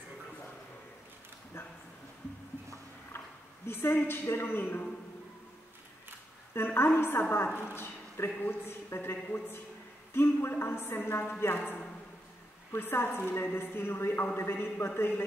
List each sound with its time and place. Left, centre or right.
3.6 s a woman's voice: left
6.5 s a sound: left
7.0 s a woman's voice: left
12.7 s a woman's voice: left